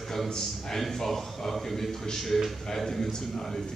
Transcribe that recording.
Ganz einfach geometrische, dreidimensionale.